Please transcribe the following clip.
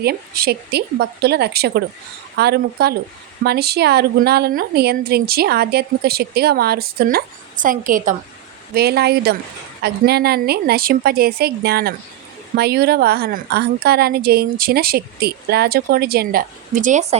శక్తి, భక్తుల రక్షకుడు. ఆరు ముఖాలు మనిషి ఆరు గుణాలను నియంత్రించి ఆధ్యాత్మిక శక్తిగా మారుస్తున్న సంకేతం. వేలాయుధం అజ్ఞానాన్ని నశింపజేసే జ్ఞానం. మయూర వాహనం అహంకారాన్ని జయించిన శక్తి. రాజకోడి జెండా విజయ.